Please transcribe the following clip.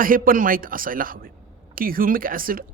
हे पण माहीत असायला हवे की ह्युमिक ॲसिड.